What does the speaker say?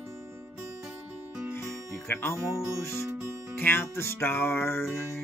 You can almost count the stars.